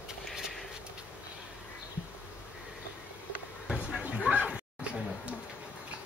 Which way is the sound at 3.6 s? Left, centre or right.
Centre.